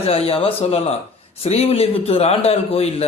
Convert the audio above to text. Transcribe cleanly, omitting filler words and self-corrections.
ஐயாவா சொல்லலாம். ஸ்ரீவில்லிபுத்தூர் ஆண்டாள் கோயில்ல.